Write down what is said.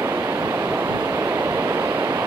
(no speech)